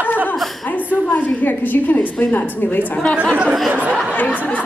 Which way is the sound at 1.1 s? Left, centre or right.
Left.